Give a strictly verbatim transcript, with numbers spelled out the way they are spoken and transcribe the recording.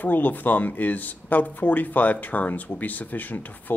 Rule of thumb is about forty-five turns will be sufficient to fully